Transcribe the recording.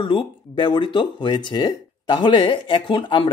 Loop ব্যবহৃত হয়েছে। তাহলে এখন আমরা